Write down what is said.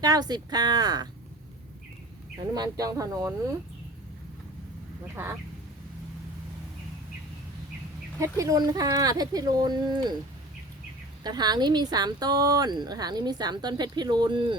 90ค่ะ หนุมานจองถนน นะคะ เพชรพิรุณค่ะ เพชรพิรุณ กระถางนี้มี3ต้น กระถางนี้มี3ต้นเพชรพิรุณ